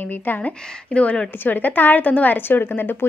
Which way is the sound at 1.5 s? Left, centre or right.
Left.